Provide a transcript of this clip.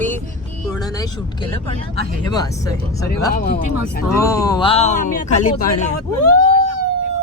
पूर्ण नाही शूट केलं, पण आहे. हे बघ, असं आहे सगळं. हो, वाव, खाली पाणी आहे.